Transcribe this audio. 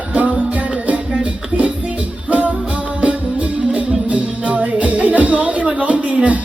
ของกันและกันที่สิหอม หน่อย ไอ้นักร้องนี่มันร้องดีนะ